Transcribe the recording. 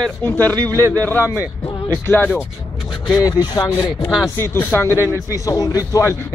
Un terrible derrame. Es claro que es de sangre. Ah, sí, tu sangre en el piso, un ritual.